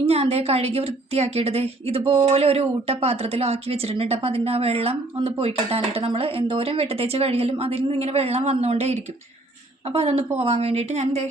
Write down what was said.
ഞാൻ ദേ കഴുകി വൃത്തിയാക്കിയിട്ട് ദേ ഇതുപോലെ ഒരു ഊട്ടപാത്രത്തിലാക്കി വെച്ചിട്ടുണ്ട്. അപ്പോൾ അതിന്റെ ആ വെള്ളം ഒന്ന് പോയി കിട്ടാനായിട്ട് നമ്മൾ എന്തോരം വെട്ടിത്തേച്ച് കഴിയാലും അതിൽ നിന്ന് ഇങ്ങനെ വെള്ളം വന്നുകൊണ്ടേ ഇരിക്കും. അപ്പോൾ അതൊന്ന് പോകാൻ വേണ്ടിയിട്ട് ഞാൻ ദേ